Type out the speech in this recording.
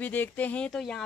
भी देखते हैं तो यहाँ।